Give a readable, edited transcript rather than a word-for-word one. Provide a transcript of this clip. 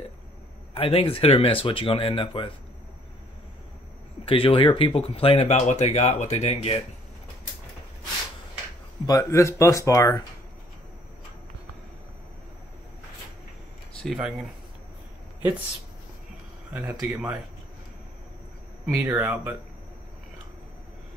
I think it's hit or miss what you're going to end up with, because you'll hear people complain about what they got, what they didn't get. But this bus bar, see if I can, I'd have to get my meter out, but